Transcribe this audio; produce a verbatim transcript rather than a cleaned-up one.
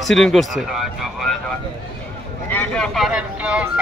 Accident করছে।